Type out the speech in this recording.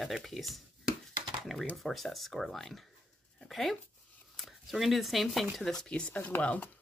Other piece, kind of reinforce that score line. Okay, so we're gonna do the same thing to this piece as well.